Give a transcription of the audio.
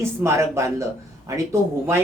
स्मारक बांधलं आणि तो हुमायूं.